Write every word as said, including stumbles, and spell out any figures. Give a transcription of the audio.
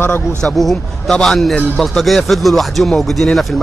خرجوا سابوهم. طبعا البلطجيه فضلوا لوحدهم موجودين هنا في المكان.